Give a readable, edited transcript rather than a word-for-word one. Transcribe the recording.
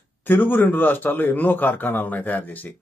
తెలుగు రెండు రాష్ట్రాల్లో ఎన్నో కార్ఖానాలు ఉన్నాయి తయారు చేసి.